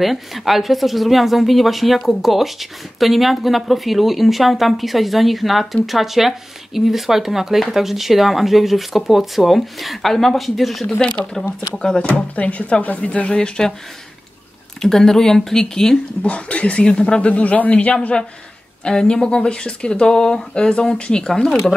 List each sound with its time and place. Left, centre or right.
0.0 s speech: centre
11.0 s speech: centre
12.0 s speech: left
14.8 s speech: centre
16.2 s speech: left
18.9 s speech: centre